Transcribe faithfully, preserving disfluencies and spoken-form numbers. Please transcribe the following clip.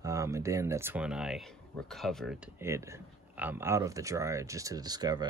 Um, and then that's when I recovered it um, out of the dryer just to discover.